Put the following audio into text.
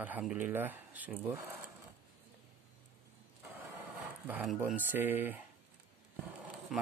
Alhamdulillah subur. Bahan bonsai.